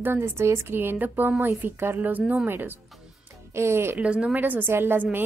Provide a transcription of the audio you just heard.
Donde estoy escribiendo puedo modificar los números. Los números, o sea, las